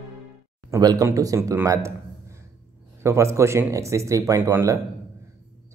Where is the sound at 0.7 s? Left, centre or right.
Centre.